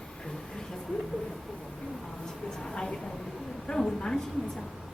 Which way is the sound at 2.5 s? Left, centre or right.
Centre.